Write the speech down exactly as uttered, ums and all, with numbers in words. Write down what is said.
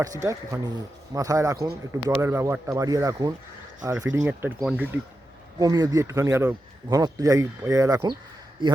ঘাটতিটা একটুখানি মাথায় রাখুন, একটু জলের ব্যবহারটা বাড়িয়ে রাখুন, আর ফিডিংয়েরটা কোয়ান্টিটি কমিয়ে দিয়ে একটুখানি আরও ঘনত্ব যাই বজায় রাখুন।